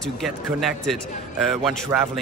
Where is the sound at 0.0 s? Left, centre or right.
Centre.